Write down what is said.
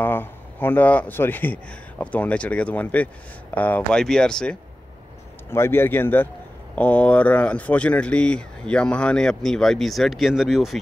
Honda, sorry अब तो Honda चढ़ गया तो मन पे, YBR से, YBR के अंदर। और अनफॉर्चुनेटली यामाहा ने अपनी YBZ के अंदर भी वो।